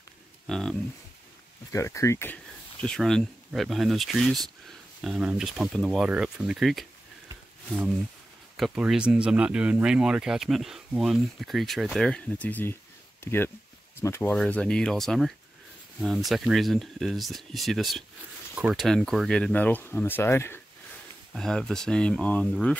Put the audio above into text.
I've got a creek just running right behind those trees, and I'm just pumping the water up from the creek. A couple of reasons I'm not doing rainwater catchment. One, the creek's right there, and it's easy to get as much water as I need all summer. The second reason is you see this Core 10 corrugated metal on the side. I have the same on the roof.